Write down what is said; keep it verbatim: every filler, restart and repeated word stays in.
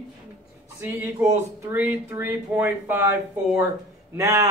C equals three three point five four. Now.